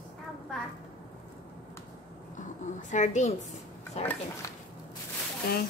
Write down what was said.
Oo, sardines. Sardines. Okay.